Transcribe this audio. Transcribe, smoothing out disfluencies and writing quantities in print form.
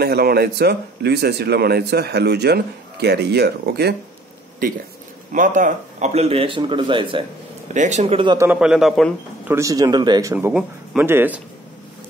ह्याला म्हणायचं, लुईस ॲसिडला म्हणायचं halogen carrier. Okay, ठीक आहे. मग आता आपल्याला रिॲक्शनकडे जायचं आहे. रिॲक्शनकडे जाताना पहिल्यांदा आपण थोडीशी जनरल रिॲक्शन बघू. म्हणजेच.